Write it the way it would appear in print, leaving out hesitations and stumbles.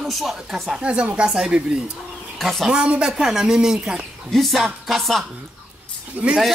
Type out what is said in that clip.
No so kasa. Na sɛ mo kasa yɛ bebree. Kasa. Mo a mobɛka na me menka. Yisa kasa.